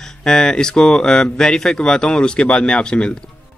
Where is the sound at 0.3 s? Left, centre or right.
Centre.